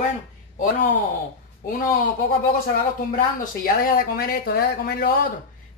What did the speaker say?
Bueno, uno poco a poco se va acostumbrando. Si ya deja de comer esto, deja de comer lo otro.